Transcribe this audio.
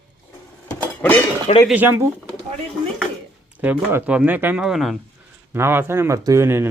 પડી પડી હતી શેમ્પુ? પડી જ નથી. તે બસ તો નહીં કાંઈ આવે ને, નાવા થાય ને મારે ધોઈને.